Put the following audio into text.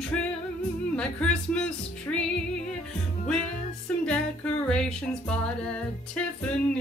Trim my Christmas tree with some decorations bought at Tiffany.